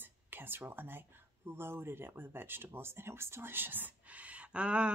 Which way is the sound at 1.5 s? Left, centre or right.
Right.